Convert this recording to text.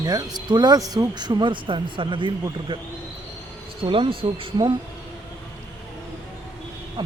ஸ்துல சூக்ஷ்மர் சன்னதின்னு போட்டிருக்கு. ஸ்துலம் சூக்ஷ்மம்.